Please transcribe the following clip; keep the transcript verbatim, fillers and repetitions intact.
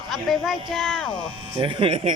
เอาไปไหว้เจ้า